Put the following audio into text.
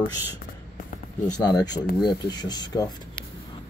Worse. It's not actually ripped, it's just scuffed.